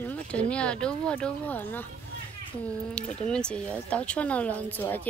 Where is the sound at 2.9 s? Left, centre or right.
Centre.